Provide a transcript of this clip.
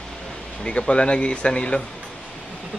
Hindi ka pala nag-iisa, Nilo.